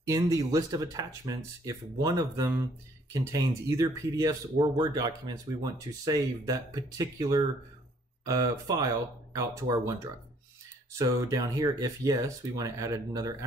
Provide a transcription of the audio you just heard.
In the list of attachments, if one of them contains either PDFs or Word documents, we want to save that particular file out to our OneDrive. So down here, if yes, we want to add another